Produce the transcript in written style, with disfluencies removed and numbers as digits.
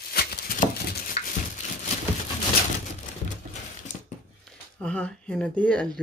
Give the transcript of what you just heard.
هنا دي.